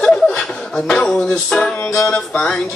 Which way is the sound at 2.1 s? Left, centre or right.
Centre.